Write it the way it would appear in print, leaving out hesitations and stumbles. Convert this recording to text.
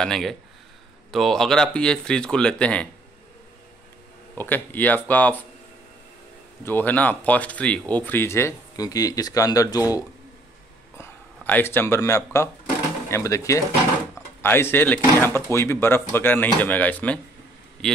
जानेंगे। तो अगर आप ये फ्रिज को लेते हैं, ओके, ये आपका जो है ना फर्स्ट फ्री वो फ्रिज है, क्योंकि इसका अंदर जो आइस चैम्बर में आपका यहाँ पर देखिए आइस है, लेकिन यहाँ पर कोई भी बर्फ़ वगैरह नहीं जमेगा इसमें। ये।